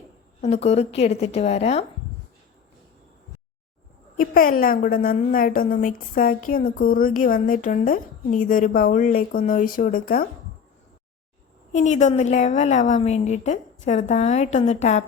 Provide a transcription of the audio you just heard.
ഒന്ന് കുറുക്കിയെടുത്തിട്ട് വരാം. ഇപ്പം എല്ലാം കൂടെ നന്നായിട്ടൊന്ന് മിക്സാക്കി ഒന്ന് കുറുകി വന്നിട്ടുണ്ട്. ഇനി ഇതൊരു ബൗളിലേക്കൊന്ന് ഒഴിച്ചു കൊടുക്കാം. ഇനി ഇതൊന്ന് ലെവലാവാൻ വേണ്ടിയിട്ട് ചെറുതായിട്ടൊന്ന് ടാപ്പ്.